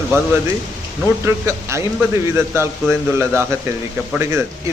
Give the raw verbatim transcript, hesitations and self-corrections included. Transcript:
வருவது நூற்றுக்கு ஐம்பது வீதத்தால் குறைந்துள்ளதாக தெரிவிக்கப்படுகிறது.